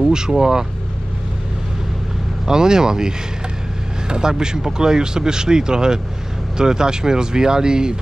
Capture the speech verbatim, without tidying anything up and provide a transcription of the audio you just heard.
Uszło, a, a no nie mam ich. A tak byśmy po kolei już sobie szli, trochę, trochę taśmy rozwijali.